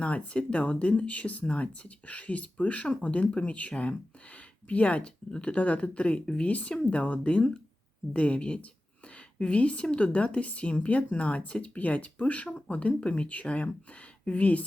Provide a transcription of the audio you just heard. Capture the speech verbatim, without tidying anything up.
Да один – шістнадцять. шість пишемо, один помічаємо. п'ять додати три – вісім, да один – дев'ять. вісім додати сім – п'ятнадцять, п'ять пишемо, один помічаємо. вісім.